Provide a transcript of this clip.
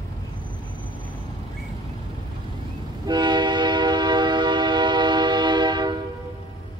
(no speech)